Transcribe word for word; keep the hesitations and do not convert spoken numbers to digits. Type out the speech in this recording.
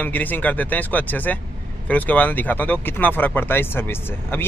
हम ग्रीसिंग कर देते हैं इसको अच्छे से, फिर उसके बाद में दिखाता हूँ तो कितना फ़र्क पड़ता है इस सर्विस से। अब।